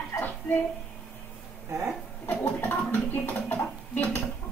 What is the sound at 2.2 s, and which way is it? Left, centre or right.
Speech, left.